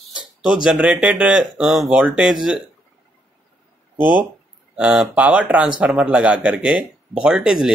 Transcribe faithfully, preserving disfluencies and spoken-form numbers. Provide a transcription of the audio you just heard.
तो generated voltage को power transformer लगा करके वोल्टेज ले।